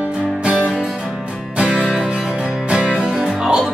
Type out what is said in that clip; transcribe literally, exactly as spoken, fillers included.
All the